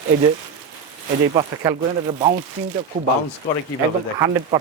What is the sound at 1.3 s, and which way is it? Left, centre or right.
Speech, centre.